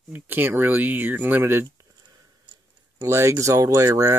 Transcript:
You can't really, you're limited legs all the way around.